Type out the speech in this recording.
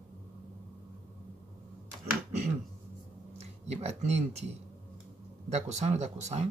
يبقى 2 t، ده cosine وده cosine.